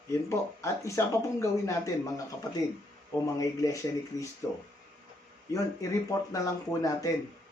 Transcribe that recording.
Yun po. At isa pa pong gawin natin, mga kapatid o mga Iglesia ni Cristo. Yun, i-report na lang po natin.